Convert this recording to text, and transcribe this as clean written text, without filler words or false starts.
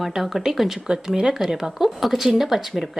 ఒకటి, కొంచెం కొత్తిమీర, కరివేపాకు, ఒక చిన్న పచ్చిమిరపకాయ.